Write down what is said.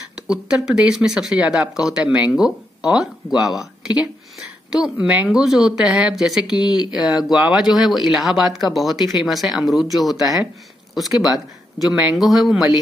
तो उत्तर प्रदेश में सबसे ज़्यादा आपका होता है मैंगो और गुआवा, ठीक है। तो मैंगो जो होता है, जैसे कि गुआवा जो है वो इलाहाबाद का बहुत ही फेमस है, अमरूद जो होता है। उसके बाद जो मैंगो है वो